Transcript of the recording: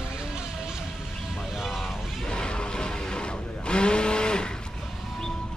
唔係啊，好似有走咗人。